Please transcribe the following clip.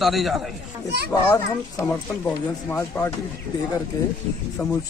डाली जा रही है। इस बार हम समर्थन बहुजन समाज पार्टी दे करके समूचे।